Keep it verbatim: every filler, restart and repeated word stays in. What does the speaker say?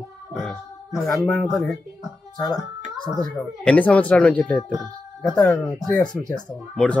మాకు అభిమానంతో చాలా సంతోషంగా. ఎన్ని సంవత్సరాల నుంచి ఇట్లా చేస్తారు? గత త్రీ ఇయర్స్ నుంచి చేస్తా ఉన్నాం. మూడు.